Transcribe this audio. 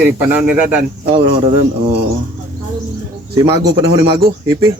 Panahon ni Radan. Oh, panahon Radan. Oo. Si Mago, panahon ni Mago, hipi.